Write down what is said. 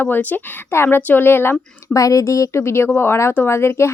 বলছে। তাই আমরা চলে এলাম বাইরের দিকে একটু ভিডিও করবো, ওরাও তোমাদেরকে।